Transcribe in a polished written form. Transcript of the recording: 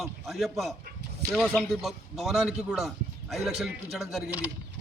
అయ్యప్ప సేవా సమితి భవనానికి కూడా 5 లక్షలు ఇప్పించడం జరిగింది.